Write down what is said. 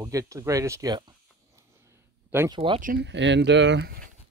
We'll get the greatest yet. Thanks for watching, and.